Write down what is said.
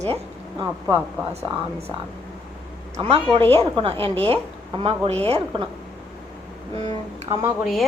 அப்பா அப்பா சாமி சாமி, அம்மா கூடயே இருக்கணும். ஏண்டி, அம்மா கூடயே இருக்கணும். அம்மா கூடயே.